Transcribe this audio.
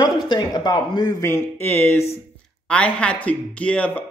Another thing about moving is I had to give